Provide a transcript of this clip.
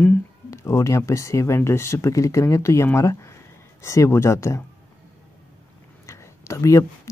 और यहाँ पे save and register पे क्लिक करेंगे तो ये हमारा सेव हो जाता है। तभी अब।